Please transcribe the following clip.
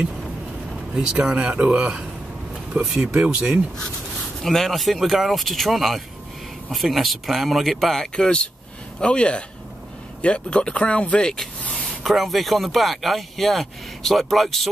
He's going out to put a few bills in, and then I think we're going off to Toronto. I think that's the plan when I get back, because, oh yeah, we've got the Crown Vic. Crown Vic on the back, eh? Yeah, it's like blokes.